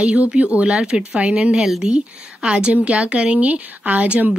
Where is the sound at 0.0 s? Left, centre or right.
Right.